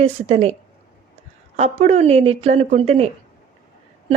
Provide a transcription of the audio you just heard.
చేసితిని. అప్పుడు నేనిట్లనుకుంటిని.